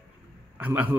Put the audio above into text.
I'm